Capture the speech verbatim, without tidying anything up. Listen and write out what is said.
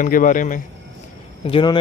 के बारे में, जिन्होंने।